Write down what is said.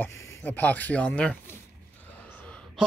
epoxy on there.